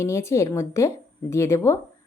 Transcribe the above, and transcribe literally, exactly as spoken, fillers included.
নিয়েছি, এর মধ্যে দিয়ে দেব।